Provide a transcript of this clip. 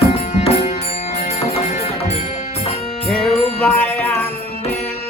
কেউ বায়ান।